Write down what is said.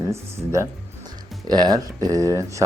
Siz de eğer.